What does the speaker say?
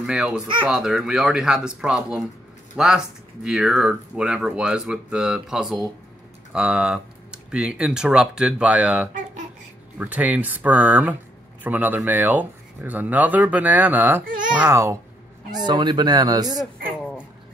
Male was the father, and we already had this problem last year or whatever it was with the puzzle being interrupted by a retained sperm from another male. There's another banana. Wow, so many bananas. Beautiful.